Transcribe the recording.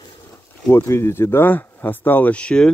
Вот видите, да, осталась щель.